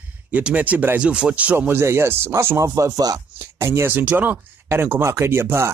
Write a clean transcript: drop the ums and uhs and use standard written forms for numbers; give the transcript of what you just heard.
Yɛtumi akyi Brazilfoɔ kyerɛ ɔmo sɛ yes, masoma fafa ɛnyɛ so. Nti ɔno ɛde nkɔmɔ akora deɛ ba.